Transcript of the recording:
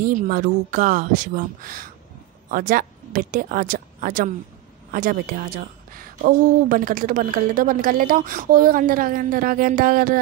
मरूगा शिवम, आजा बेटे आजा, आजा आजा बेटे आजा। ओह बंद कर लेता हूँ, बंद कर लेता हूँ, बंद कर लेता हूँ। और अंदर आ गया, अंदर आ गया, अंदर आ गया।